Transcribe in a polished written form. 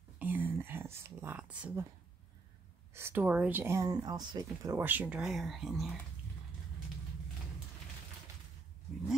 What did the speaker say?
And it has lots of storage, and also you can put a washer and dryer in here. Very